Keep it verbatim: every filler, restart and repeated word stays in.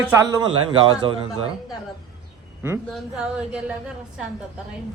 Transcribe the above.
चाललो म्हणलं आम्ही गावात जाऊन येऊ जरा. घरात हम्म? दोन जावं गेल्या घरात शांतता राहील.